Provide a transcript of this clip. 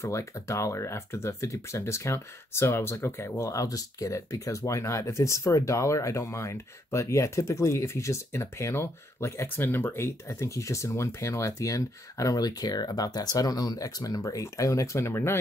for like $1 after the 50% discount. So I was like, okay, well, I'll just get it because why not? If it's for $1, I don't mind. But yeah, typically if he's just in a panel, like X-Men number 8, I think he's just in one panel at the end. I don't really care about that. So I don't own X-Men number 8. I own X-Men number 9.